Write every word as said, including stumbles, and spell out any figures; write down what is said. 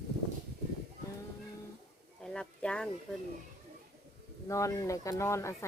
อืม ไปรับจ้างเพิ่น นอนเนี่ยก็นอนอาศัย